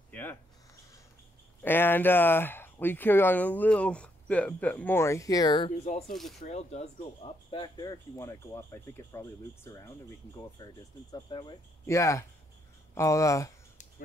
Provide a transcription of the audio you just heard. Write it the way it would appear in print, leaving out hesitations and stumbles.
Yeah. And we carry on a little bit more here. There's also, the trail does go up back there if you want to go up. I think it probably loops around and we can go a fair distance up that way. Yeah. I'll